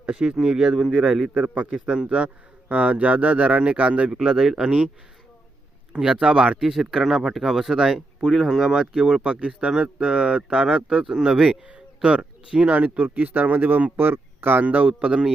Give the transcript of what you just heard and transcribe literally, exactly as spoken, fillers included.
अशीच निर्यात बंदी राहिली तर पाकिस्तानचा जादा दराने कांदा विकला जाईल आणि याचा भारतीय शेतकऱ्यांना फटका बसत आहे. पुढील हंगामात केवळ पाकिस्तानच तानातच नव्हे तर चीन आणि तुर्किस्तानमध्ये बंपर कांदा उत्पादन.